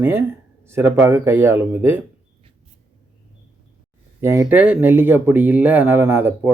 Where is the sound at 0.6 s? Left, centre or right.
Centre.